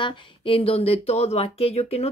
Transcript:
En donde todo aquello que no